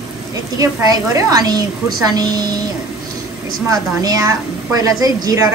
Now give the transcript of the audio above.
यत्तिकै फ्राई गर्यो। अनि खुर्सानी, यसमा धनियाँ, पहिला चाहिँ जिरा।